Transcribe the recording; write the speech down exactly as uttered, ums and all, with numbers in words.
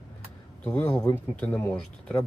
то ви його вимкнути не можете. Треба.